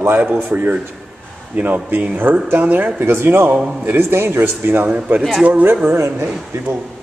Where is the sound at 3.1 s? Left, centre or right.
Right.